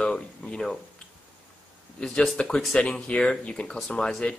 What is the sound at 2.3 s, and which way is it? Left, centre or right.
Speech, centre.